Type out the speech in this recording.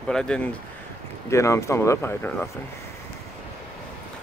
But I didn't get stumbled up by it or nothing.